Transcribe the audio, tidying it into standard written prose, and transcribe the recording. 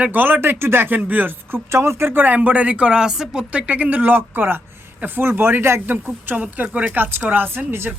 গলাটা একটু দেখেন ভিউয়ার্স, খুব চমৎকার করে এমব্রয়ডারি করা আছে, প্রত্যেকটা কিন্তু লক করা, ফুল বডিটা একদম খুব চমৎকার করে কাজ করা আছে। নিচের।